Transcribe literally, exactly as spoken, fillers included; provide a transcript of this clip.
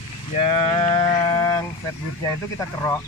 Yang fatwoodnya itu kita kerok.